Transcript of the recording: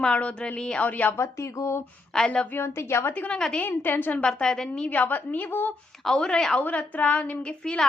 ಮಾಡೋದ್ರಲ್ಲಿ ಅವ್ರು ಯಾವತ್ತಿಗೂ "I love you" ಅಂತ ಯಾವತ್ತಿಗೂ, ನಂಗೆ ಅದೇ ಇಂಟೆನ್ಷನ್ ಬರ್ತಾ ಇದೆ. ನೀವು ಅವ್ರ ಹತ್ರ ನಿಮಗೆ ಫೀಲ್.